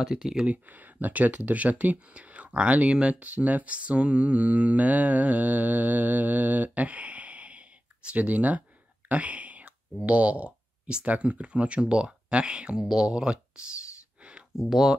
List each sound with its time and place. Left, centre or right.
0.0 s speech: centre
0.5 s speech: right
9.1 s whispering: right
10.0 s speech: right
14.6 s speech: centre